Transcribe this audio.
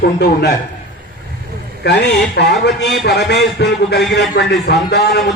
ఉంటూ ఉన్నారు. కానీ పార్వతీ పరమేశ్వరులకు కలిగినటువంటి సంతానము.